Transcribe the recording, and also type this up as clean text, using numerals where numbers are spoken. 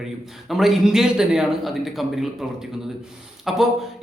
കഴിയും. നമ്മുടെ ഇന്ത്യയിൽ തന്നെയാണ് അതിന്റെ കമ്പനികൾ പ്രവർത്തിക്കുന്നത്. അപ്പോൾ